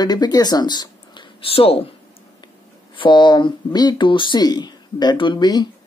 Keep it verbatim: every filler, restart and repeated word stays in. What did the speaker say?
Solidifications. So from B to C, that will be